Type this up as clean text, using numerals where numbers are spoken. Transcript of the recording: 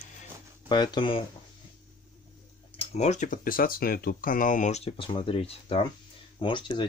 Поэтому можете подписаться на YouTube канал, можете посмотреть там, можете зайти.